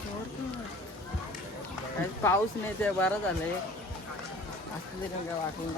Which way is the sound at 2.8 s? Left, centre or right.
Centre.